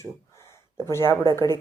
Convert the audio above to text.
તો પછી આપણે ઘડીક.